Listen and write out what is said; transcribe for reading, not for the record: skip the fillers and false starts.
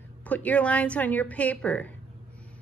Put your lines on your paper.